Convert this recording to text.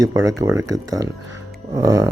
பழக்க வழக்கத்தால்.